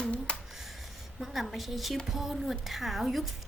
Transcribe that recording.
มันกลับมาใช้ชื่อพ่อหนวดขาวยุค